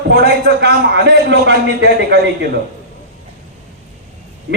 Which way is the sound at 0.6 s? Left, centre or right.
Right.